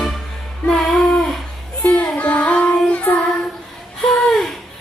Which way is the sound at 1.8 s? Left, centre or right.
Centre.